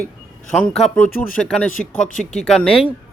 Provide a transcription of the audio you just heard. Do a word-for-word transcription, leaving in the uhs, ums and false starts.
সংখ্যা প্রচুর, সেখানে শিক্ষক শিক্ষিকা নেই।